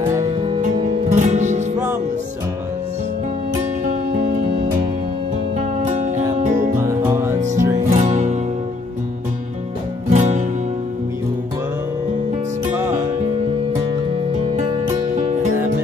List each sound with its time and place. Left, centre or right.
1.1 s music: right
3.8 s music: right
5.6 s music: right
6.9 s music: centre
7.9 s music: right
10.0 s music: right